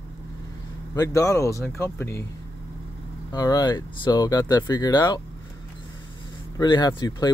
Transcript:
McDonald's and Company. All right, so got that figured out. Really have to play.